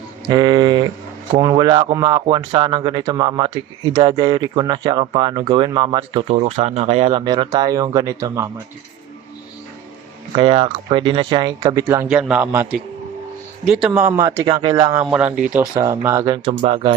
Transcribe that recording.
Eh, kung wala akong makakuha sana ng ganito mga kamatik, ida-direct ko na siya kung paano gawin mga kamatik, tuturo sana. Kaya lang meron tayong ganito mga kamatik. Kaya pwede na siya ikabit lang dyan mga kamatik. Dito mga kamatik, ang kailangan mo lang dito sa mga ganitong bagay.